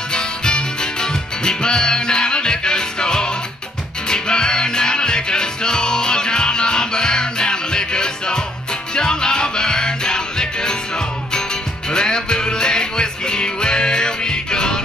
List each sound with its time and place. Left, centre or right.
0.1 s music: left
11.9 s music: centre